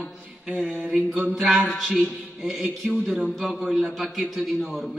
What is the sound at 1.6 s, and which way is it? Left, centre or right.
Speech, centre.